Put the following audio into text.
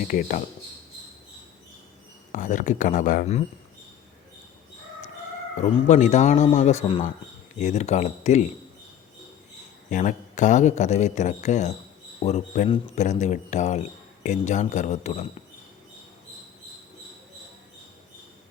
கேட்டாள். அதற்கு கணவன் ரொம்ப நிதானமாக சொன்னான். எதிர்காலத்தில் எனக்காக கதவை திறக்க ஒரு பெண் பிறந்துவிட்டாள் என்றான் கர்வத்துடன்.